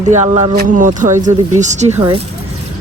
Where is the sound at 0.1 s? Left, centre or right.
Centre.